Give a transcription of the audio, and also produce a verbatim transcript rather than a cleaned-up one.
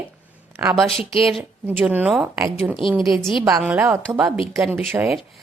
আবাসিকের জন্য একজন ইংরেজি, বাংলা অথবা বিজ্ঞান বিষয়ের।